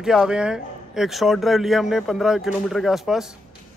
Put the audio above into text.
के आ गए हैं, एक शॉर्ट ड्राइव लिया हमने 15 किलोमीटर के आसपास।